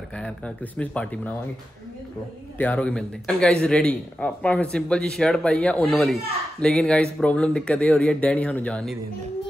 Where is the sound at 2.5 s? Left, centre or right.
Centre.